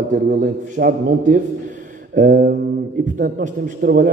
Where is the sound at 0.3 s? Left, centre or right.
Right.